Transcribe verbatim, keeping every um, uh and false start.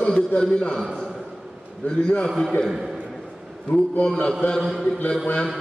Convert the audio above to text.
Déterminante de l'Union africaine, tout comme la ferme et clairvoyante.